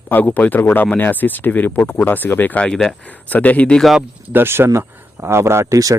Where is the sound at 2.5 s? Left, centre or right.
Left.